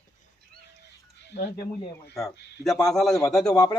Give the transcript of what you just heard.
10 રૂપિયા હું લેવા. હા, બીજા પાછા લાગે વધારે તો વાપરે.